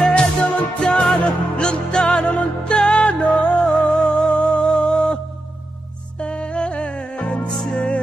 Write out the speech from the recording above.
Vedo lontano, lontano, lontano. Senza.